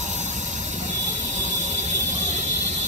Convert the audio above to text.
(no speech)